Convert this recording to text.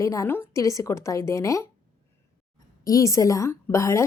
ನಾನು ತಿಳಿಸಿಕೊಡ್ತಾ ಇದ್ದೇನೆ. ಈ ಸಲ ಬಹಳ.